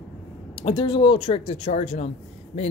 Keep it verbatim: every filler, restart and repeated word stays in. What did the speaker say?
But there's a little trick to charging them.